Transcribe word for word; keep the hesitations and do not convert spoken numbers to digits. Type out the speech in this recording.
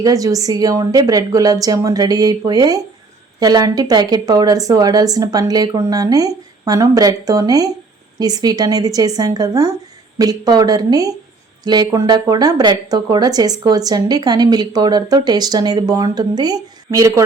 జ్యూసీగా ఉండే bread gulab jamun ready అయిపోయాయి. ఎలాంటి ప్యాకెట్ పౌడర్స్ వాడాల్సిన పని లేకుండానే మనం బ్రెడ్తోనే ఈ స్వీట్ అనేది చేసాం కదా. మిల్క్ పౌడర్ని లేకుండా కూడా బ్రెడ్తో కూడా చేసుకోవచ్చండి. కానీ మిల్క్ పౌడర్తో టేస్ట్ అనేది బాగుంటుంది. మీరు కూడా.